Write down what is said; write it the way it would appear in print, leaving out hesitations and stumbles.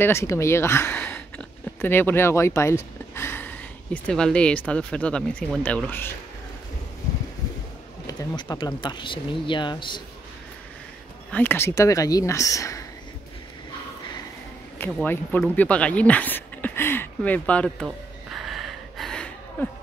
Sí que me llega. Tenía que poner algo ahí para él. Y este balde está de oferta también, 50 euros. Aquí tenemos para plantar semillas. ¡Ay, casita de gallinas! ¡Qué guay! Un columpio para gallinas. Me parto.